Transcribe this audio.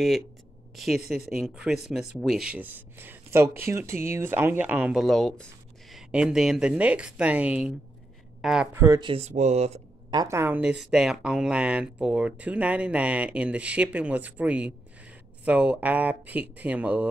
Kisses and Christmas Wishes. So cute to use on your envelopes. And then the next thing I purchased was, I found this stamp online for $2.99 and the shipping was free. So I picked him up.